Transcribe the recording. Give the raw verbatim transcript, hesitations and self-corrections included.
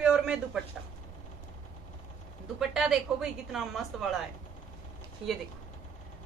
Pure में दुपट्टा, दुपट्टा देखो भाई कितना मस्त वाला है, ये देखो।